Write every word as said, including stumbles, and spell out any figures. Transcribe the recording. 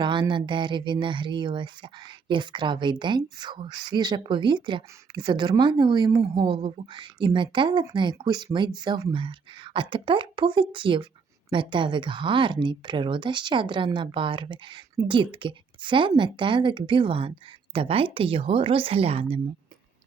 На дереві нагрілася. Яскравий день, свіже повітря задурманило йому голову, і метелик на якусь мить завмер. А тепер полетів. Метелик гарний, природа щедра на барви. Дітки, це метелик Біван. Давайте його розглянемо.